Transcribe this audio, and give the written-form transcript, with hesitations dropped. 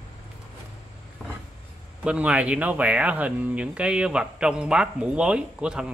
Bên ngoài thì nó vẽ hình những cái vật trong bát mũ bối của thần.